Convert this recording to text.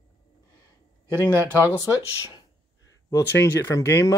Hitting that toggle switch, we'll change it from game